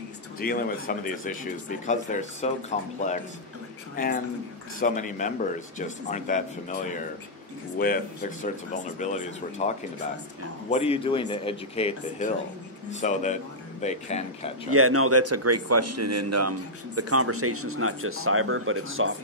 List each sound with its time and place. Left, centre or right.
0.4 s speech: left
3.9 s speech: left
14.7 s speech: right